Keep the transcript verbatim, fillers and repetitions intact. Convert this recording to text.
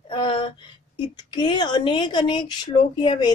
इतके अनेक अनेक श्लोक या वेद.